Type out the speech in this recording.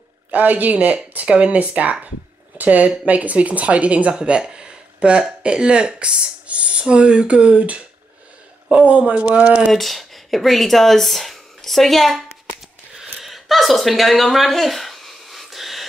unit to go in this gap to make it so we can tidy things up a bit. But it looks so good. Oh my word. It really does. So yeah, that's what's been going on round here.